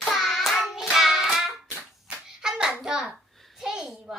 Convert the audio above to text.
축하합니다. 한 번 더. 새해 2월.